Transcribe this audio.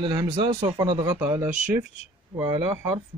الهمزة سوف نضغط على Shift وعلى حرف.